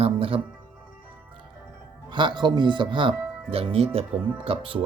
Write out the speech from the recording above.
ามนะครับ พระเขามีสภาพอย่างนี้แต่ผมกลับสวย